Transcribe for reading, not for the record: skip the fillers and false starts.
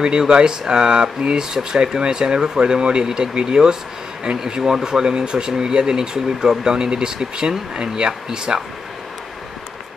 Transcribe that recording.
Video guys, please subscribe to my channel for further more daily tech videos, and if you want to follow me on social media, the links will be dropped down in the description. And yeah, peace out.